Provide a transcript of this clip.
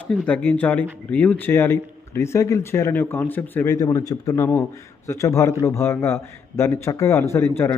తగ్గించాలి, రీయూజ్ చేయాలి, రీసైకిల్ చేయాలనే కాన్సెప్ట్స్ ఏవైతే మనం చెప్తున్నామో స్వచ్ఛ భారత్లో భాగంగా దాన్ని చక్కగా అనుసరించారు.